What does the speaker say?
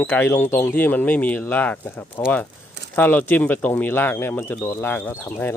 ไกลลงตรงที่มันไม่มีรากนะครับ เพราะว่าถ้าเราจิ้มไปตรงมีรากเนี่ยมันจะโดนรากแล้วทำให้